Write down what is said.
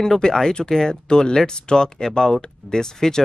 Window पे आ ही चुके हैं तो let's talk about this feature.